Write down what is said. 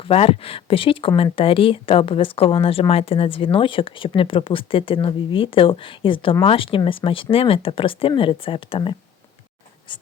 Вверх, пишіть коментарі та обов'язково нажимайте на дзвіночок, щоб не пропустити нові відео із домашніми, смачними та простими рецептами.